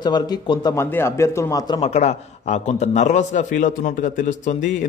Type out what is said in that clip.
వరకు కొంతమంది అభ్యర్థులు మాత్రం అక్కడ కొంత నర్వస్గా ఫీల్ అవుతున్నట్టుగా తెలుస్తుంది.